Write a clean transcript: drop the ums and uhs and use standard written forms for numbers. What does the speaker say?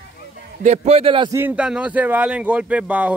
Después de la cinta no se valen golpes bajos.